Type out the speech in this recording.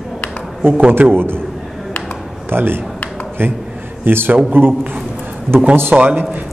O conteúdo. Está ali. Okay? Isso é o grupo do console.